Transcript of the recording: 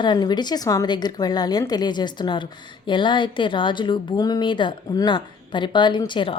విడిచి స్వామి దగ్గరికి వెళ్ళాలి అని తెలియజేస్తున్నారు. ఎలా అయితే రాజులు భూమి మీద ఉన్న పరిపాలించే.